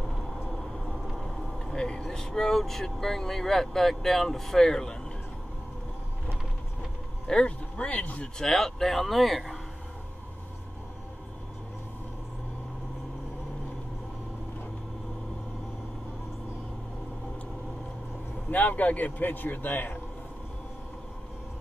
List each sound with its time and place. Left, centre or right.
0.1 s vehicle: centre
2.0 s speech: centre
7.2 s speech: centre
8.4 s speech: centre
18.5 s a man's voice: left